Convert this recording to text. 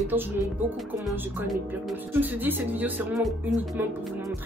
Je vous montre beaucoup comment je colle mes perruques. Je me suis dit, cette vidéo, c'est vraiment uniquement pour vous montrer.